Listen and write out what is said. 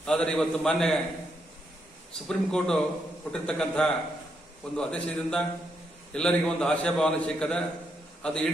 ಆದರೆ ಇವತ್ತು ಮಾನ್ಯ ಸುಪ್ರೀಂ ಕೋರ್ಟ್ ಕೊಟ್ಟಿರ್ತಕ್ಕಂತಹ ಒಂದು ಆದೇಶದಿಂದ ಎಲ್ಲರಿಗೂ ಒಂದು ಆಶಾಭಾವನೆ ಸಿಕ್ಕದ. ಅದು.